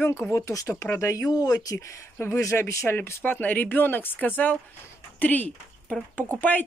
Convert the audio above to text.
Вот то, что продаете, вы же обещали бесплатно. Ребенок сказал 3. Покупайте.